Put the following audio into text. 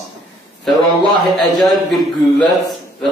Və vallahi əcaib bir qüvvət və